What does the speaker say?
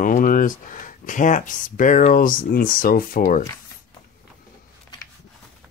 Owners, caps, barrels, and so forth.